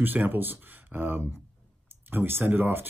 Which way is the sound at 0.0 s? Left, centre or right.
Right.